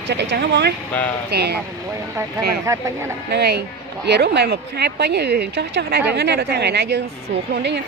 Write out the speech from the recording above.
ចិត្តអីចឹងហ៎បងណា បាទ ចា 6ខែខែពេញណា ហ្នឹងហើយនិយាយរួមមិនមួយខែពេញទេវាចោះចោះដែរចឹងណាដូចថាថ្ងៃណាយើងស្រួលខ្លួនទេយើង។